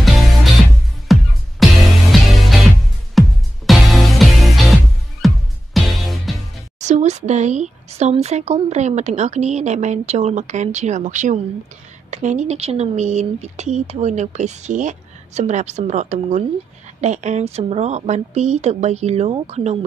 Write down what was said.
សួស្តី សូមស្វាគមន៍ប្រិយមិត្តទាំងអស់គ្នាដែលបានចូលមកកាន់ Channel របស់ខ្ញុំ។ ថ្ងៃនេះអ្នកខ្ញុំនឹងមានវិធីធ្វើនៅភេសជ្ជៈសម្រាប់សម្រកទម្ងន់ ដែលអាចសម្រកបាន2ទៅ3គីឡូក្នុង